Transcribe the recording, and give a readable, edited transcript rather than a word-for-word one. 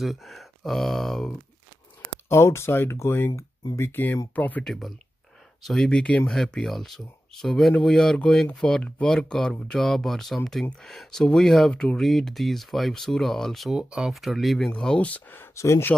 Outside going became profitable. So he became happy also. So when we are going for work or job or something, so we have to read these 5 surah also after leaving house. So inshallah.